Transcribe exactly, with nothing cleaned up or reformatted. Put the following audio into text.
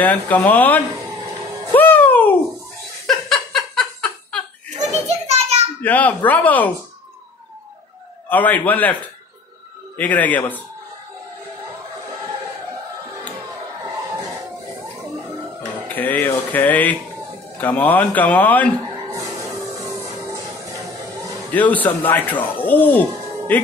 And come on. Woo! Yeah, bravo. All right, one left. एक रह गया बस. Okay, okay. Come on, come on. Do some nitro. Oh, एक.